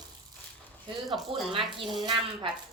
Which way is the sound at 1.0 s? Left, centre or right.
Centre.